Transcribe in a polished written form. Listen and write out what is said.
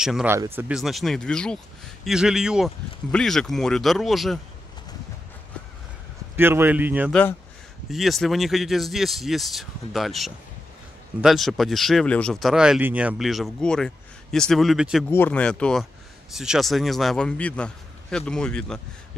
Нравится, без ночных движух. И жилье ближе к морю дороже. Первая линия, да. Если вы не хотите здесь, есть дальше. Дальше подешевле, уже вторая линия, ближе в горы. Если вы любите горные, то сейчас, я не знаю, вам видно. Я думаю, видно.